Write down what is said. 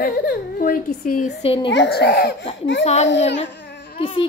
कोई किसी से नहीं छीन सकता। इंसान जो है ना किसी।